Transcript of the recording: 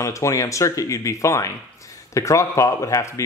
On a 20 amp circuit, you'd be fine. The crock pot would have to be